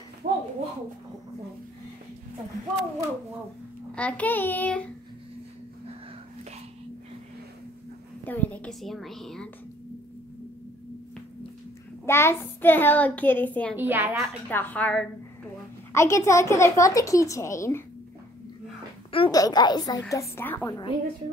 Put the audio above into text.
Whoa, whoa, whoa, whoa. It's like, whoa, whoa, whoa. Okay. Okay. Don't they can see in my hand. That's the Hello Kitty sandwich. Yeah, that the hard one. I can tell because I felt the keychain. Okay, guys, I guessed that one right.